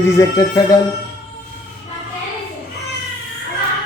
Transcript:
Rejected pedal.